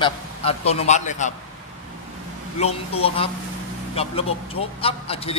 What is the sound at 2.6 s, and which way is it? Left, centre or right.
A man's voice, centre.